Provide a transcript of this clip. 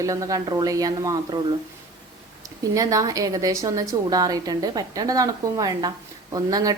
ഒന്ന് കൺട്രോൾ ചെയ്യാമെന്ന് മാത്രമേ ഉള്ളൂ. പിന്നെ എന്താ ഏകദേശം ഒന്ന് ചൂടാറിയിട്ടുണ്ട്. പറ്റേണ്ട തണുക്കും വേണ്ട, ഒന്നങ്ങോട്ട്.